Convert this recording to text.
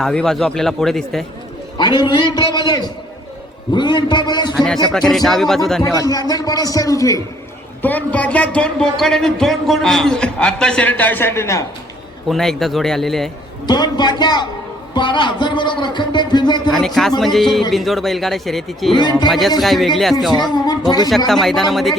डावी बाजू आपल्याला पुढे दिसते. आणि रुई इंटरमध्ये आणि अशा प्रकारे डावी बाजू, धन्यवाद. रांजणपाडा साईड उजवी. दोन बादल्या, दोन बोकड आणि दोन गोंड. आता शर्यत डावी साईड ना. पुन्हा एकदा जोडी आलेली आहे. दोन बादल्या, 12,000 बरोबर रक्कम ते. आणि खास म्हणजे ही बिनजोड बैलगाडा शर्यतीची मजाच काय वेगळी असते हो. बघू शकता मैदानामध्ये.